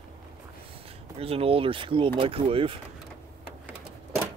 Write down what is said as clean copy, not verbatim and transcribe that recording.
There's an older school microwave.